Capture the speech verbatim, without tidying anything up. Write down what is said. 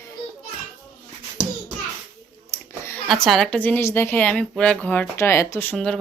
আচ্ছা, আর একটা জিনিস দেখাই আমি, পুরা ঘরটা এত সুন্দর।